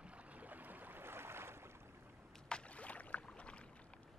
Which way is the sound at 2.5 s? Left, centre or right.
Left.